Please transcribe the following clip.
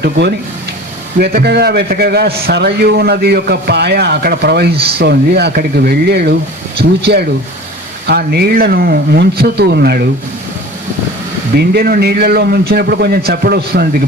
పట్టుకొని వెతకగా వెతకగా సరయూ నది యొక్క పాయ అక్కడ ప్రవహిస్తోంది. అక్కడికి వెళ్ళాడు, చూచాడు, ఆ నీళ్లను ముంచుతూ ఉన్నాడు. బిందెను నీళ్లలో ముంచినప్పుడు కొంచెం చప్పుడు వస్తుంది.